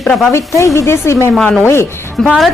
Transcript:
પ્રભાવિત થઈ વિદેશી મહેમાનોએ ભારત.